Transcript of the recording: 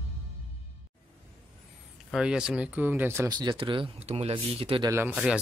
Hai, Assalamualaikum dan salam sejahtera. Bertemu lagi kita dalam Area.